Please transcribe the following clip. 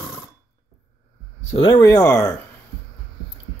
So there we are.